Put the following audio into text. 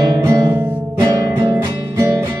(no speech)